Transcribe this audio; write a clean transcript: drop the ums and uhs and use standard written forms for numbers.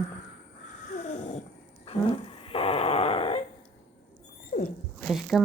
വിശക്കുന്നു.